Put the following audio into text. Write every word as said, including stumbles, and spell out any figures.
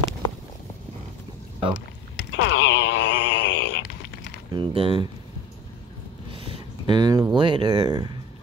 Oh. And then and waiter.